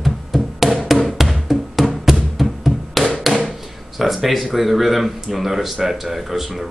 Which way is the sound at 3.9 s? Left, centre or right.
Centre.